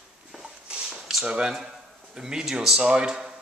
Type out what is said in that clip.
So then the medial side.